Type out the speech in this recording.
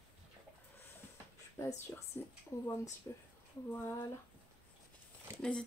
Je suis pas sûre si on voit un petit peu. Voilà. N'hésitez